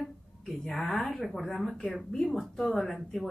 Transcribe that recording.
Que ya recordamos que vimos todo el Antiguo